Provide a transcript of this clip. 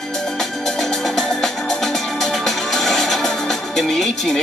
In the 1880s,